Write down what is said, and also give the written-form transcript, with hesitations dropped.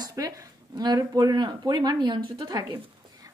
বাষ্পের পরিমাণ নিয়ন্ত্রিত থাকে।